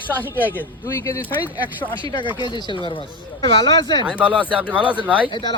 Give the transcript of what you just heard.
180 টাকা KG. 2 KG size 180 টাকা KG silver মাছ। ভালো আছেন? আমি ভালো আছি, আপনি ভালো আছেন ভাই? এই তো।